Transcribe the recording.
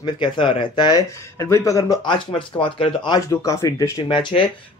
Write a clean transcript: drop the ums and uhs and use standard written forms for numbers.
कैसा रहता है। एंड वहीं पर अगर हम लोग आज के मैच की बात करें तो आज दो काफी इंटरेस्टिंग मैच है।